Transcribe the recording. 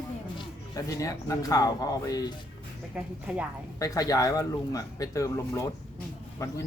แล้วทีเนี้ยนักข่าวเขาเอาไป ไปขยาย ไปขยายว่าลุงอ่ะไปเติมลมรถ วันที่